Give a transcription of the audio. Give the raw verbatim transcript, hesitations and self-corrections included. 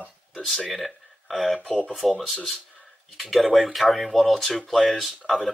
that's seeing it. Uh, poor performances. You can get away with carrying one or two players, having a